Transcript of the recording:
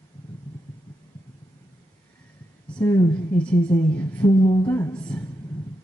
So it is a full wall dance.